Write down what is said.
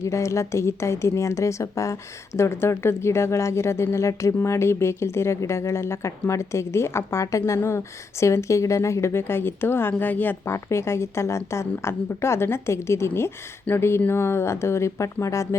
ಗಿಡ ಎಲ್ಲ ತೆಗಿತಾ ಇದ್ದೀನಿ. ಅಂದರೆ ಸ್ವಲ್ಪ ದೊಡ್ಡ ದೊಡ್ಡದು ಗಿಡಗಳಾಗಿರೋದನ್ನೆಲ್ಲ ಟ್ರಿಮ್ ಮಾಡಿ, ಬೇಕಿಲ್ದಿರೋ ಗಿಡಗಳೆಲ್ಲ ಕಟ್ ಮಾಡಿ ತೆಗ್ದು ಆ ಪಾಟಿಗೆ ನಾನು ಸೇವಂತಿಗೆ ಗಿಡನ ಇಡಬೇಕಾಗಿತ್ತು. ಹಾಗಾಗಿ ಅದು ಪಾಟ್ ಬೇಕಾಗಿತ್ತಲ್ಲ ಅಂತ ಅಂದ್ಬಿಟ್ಟು ಅದನ್ನು ತೆಗ್ದಿದ್ದೀನಿ ನೋಡಿ. ಇನ್ನು ಅದು ರಿಪಾಟ್ ಮಾಡಾದ್ಮೇಲೆ.